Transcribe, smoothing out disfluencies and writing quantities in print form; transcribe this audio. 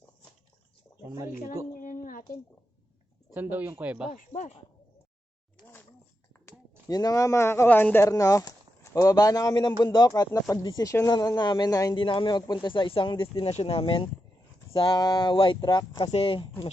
Saan maligo? Natin. Saan daw yung kuweba? Bash, bash. Yun na nga mga kawander, no? Pababa na kami ng bundok at napagdesisyon na namin na hindi na kami magpunta sa isang destinasyon namin sa White Rock kasi.